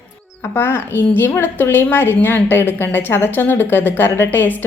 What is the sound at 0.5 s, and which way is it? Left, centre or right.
A woman's voice, left.